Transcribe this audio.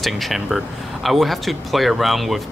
Chamber. I will have to play around with